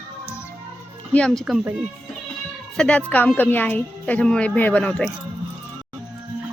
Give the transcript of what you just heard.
ही आमची कंपनी. सध्याच काम कमी आहे, त्याच्यामुळे भेळ बनवतोय.